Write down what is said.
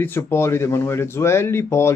Maurizio Poli ed Emanuele Zuelli. Poli